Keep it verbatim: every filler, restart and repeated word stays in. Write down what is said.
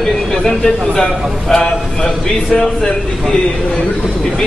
Been presented to the uh, B cells and the, the B.